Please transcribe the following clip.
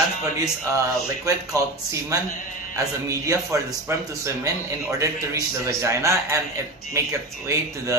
Produce a liquid called semen as a media for the sperm to swim in order to reach the vagina and it make its way to the